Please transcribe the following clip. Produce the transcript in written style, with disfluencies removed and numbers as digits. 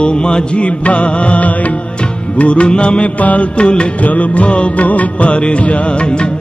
মাঝি ভাই, গুরু নামে পাল তুলে চল ভব পারে যাই।